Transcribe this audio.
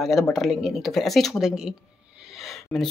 आ गया तो बटर लेंगे, नहीं तो फिर ऐसे ही छोड़ देंगे। मैंने।